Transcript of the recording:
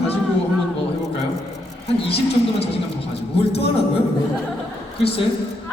가지고 한번 더 해볼까요? 한 20 정도만 자신감 더 가지고. 뭘 또 하라고요? 이거? 글쎄.